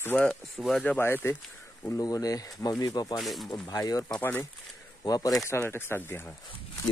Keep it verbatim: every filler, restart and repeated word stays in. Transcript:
सुबह सुबह जब आए थे उन लोगों ने, मम्मी पापा ने, भाई और पापा ने वहाँ पर एक्स्ट्रा लेटेक्स रख दिया था।